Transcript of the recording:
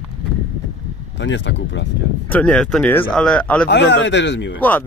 To nie jest ta Cupra z Kielc. To nie jest, ale wygląda Ale też jest miły. Ładny.